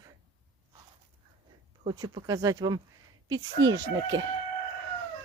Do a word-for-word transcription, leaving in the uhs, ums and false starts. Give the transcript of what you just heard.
Хочу показати вам підсніжники.